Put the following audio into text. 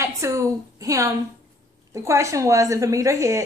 To him, the question was if a meter hit.